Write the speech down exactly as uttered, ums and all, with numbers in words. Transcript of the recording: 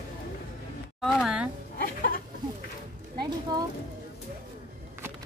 To mà. Lấy đi cô.